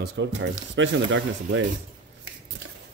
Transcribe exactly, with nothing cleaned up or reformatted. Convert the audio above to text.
Those code cards, especially on the Darkness Ablaze.